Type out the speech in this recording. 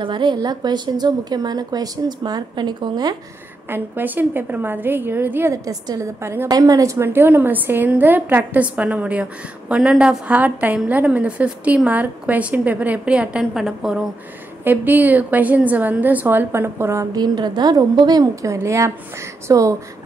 வர எல்லா கொஷின்ஸும் முக்கியமான கொஷின்ஸ் மார்க் பண்ணிக்கோங்க. And question paper மாதிரி எழுதி அதை டெஸ்ட் எழுத பாருங்கள். டைம் மேனேஜ்மெண்ட்டையும் நம்ம சேர்ந்து ப்ராக்டிஸ் பண்ண முடியும். 1.5 ஹவர் டைமில் நம்ம இந்த 50 mark question paper எப்படி அட்டன் பண்ண போகிறோம், எப்படி கொஷின்ஸை வந்து சால்வ் பண்ண போகிறோம் அப்படின்றது தான் ரொம்பவே முக்கியம் இல்லையா? ஸோ.